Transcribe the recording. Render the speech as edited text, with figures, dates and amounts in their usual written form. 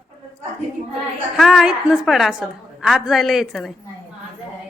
हा, इथनंच पडा, असं आत जायला यायचं नाही.